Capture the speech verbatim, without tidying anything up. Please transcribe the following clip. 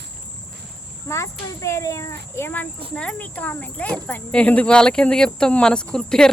మా స్కూల్ పేరు ఏమ- ఏమనుకుంటున్నారో మీ కామెంట్లో చెప్పండి. ఎందుకు వాళ్ళకి ఎందుకు చెప్తాం మన స్కూల్ పేరు?